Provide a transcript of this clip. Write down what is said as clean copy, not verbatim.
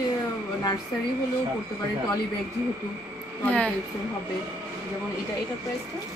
Nursery হলেও পড়তে পারে, ট্রলি ব্যাগ যেহেতু ট্রলি টাইপসের হবে। যেমন এটা প্রাইসটা?